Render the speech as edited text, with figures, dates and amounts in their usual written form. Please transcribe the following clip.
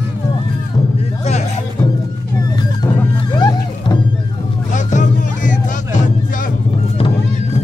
高森タカちゃん。